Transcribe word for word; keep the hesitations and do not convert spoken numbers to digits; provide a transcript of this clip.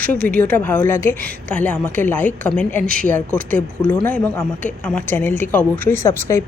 ভিডিওটা ভালো লাগে তাহলে আমাকে like, comment and share করতে ভুলো না এবং আমাকে আমার চ্যানেলটিকে অবশ্যই সাবস্ক্রাইব।